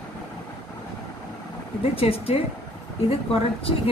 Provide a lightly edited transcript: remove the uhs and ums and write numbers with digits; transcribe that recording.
ഇത് ചെസ്റ്റ്, ഇത് കുറച്ച്.